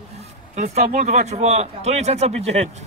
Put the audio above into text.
Se sta molto faccio qua, Torino senza biglietto.